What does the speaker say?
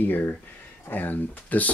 Here, and this